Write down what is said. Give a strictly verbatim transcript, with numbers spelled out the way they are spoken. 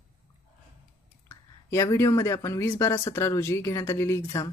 या व्हिडिओमध्ये आपण वीस बारा सतरा रोजी घेण्यात आलेली एक्झाम.